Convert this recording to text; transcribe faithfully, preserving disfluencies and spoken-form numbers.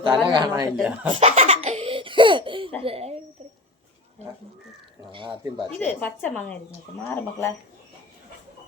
തല കാണാനില്ല. ആദ്യം പച്ച. ഇത് പച്ച മാങ്ങ ആയിരുന്നു. മാറ് മക്കളെ.